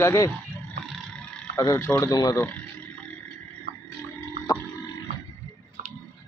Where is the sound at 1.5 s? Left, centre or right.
Left.